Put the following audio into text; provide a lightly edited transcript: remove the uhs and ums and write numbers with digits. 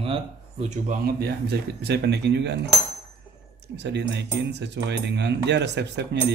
Lucu banget ya. Bisa dipendekin juga nih. Bisa dinaikin sesuai dengan dia ada step-stepnya.